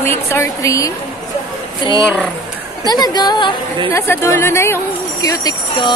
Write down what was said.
Weeks or 3? 4. Talaga? Nasa dulo na yung cutics ko.